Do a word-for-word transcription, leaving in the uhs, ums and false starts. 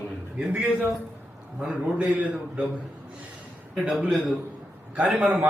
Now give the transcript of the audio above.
ఎందుకు వేసాం? మనం రోడ్డు వేయలేదు, డబ్బు డబ్బు లేదు. కానీ మనం.